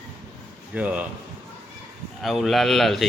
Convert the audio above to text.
જો આવું લાલ લાલ થઈ.